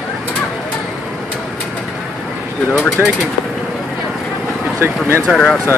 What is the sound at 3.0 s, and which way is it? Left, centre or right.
Speech, right.